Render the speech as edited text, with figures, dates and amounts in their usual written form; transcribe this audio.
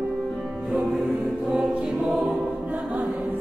呼ぶ時も名前。